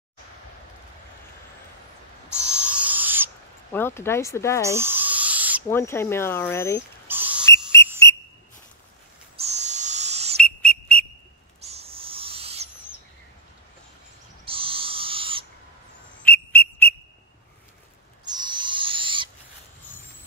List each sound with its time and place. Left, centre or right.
2.6 s owl: centre
3.7 s speech: centre
4.6 s owl: centre
5.7 s speech: centre
7.1 s rodents: centre
7.8 s whistle: centre
9.4 s owl: right
10.4 s whistle: centre
11.6 s owl: centre
14.4 s owl: centre
16.2 s whistle: centre
18.2 s owl: centre